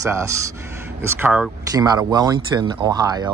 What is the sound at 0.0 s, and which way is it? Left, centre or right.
Speech, centre.